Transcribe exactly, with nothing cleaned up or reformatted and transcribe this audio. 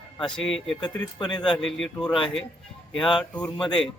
अशी एकत्रितपणे झालेली टूर आहे. ह्या टूरमध्ये.